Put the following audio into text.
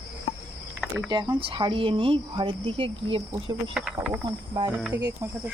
এইটা এখন ছাড়িয়ে নিই, ঘরের দিকে গিয়ে বসে বসে খাবো। এখন বাইরের থেকে খোসাটা।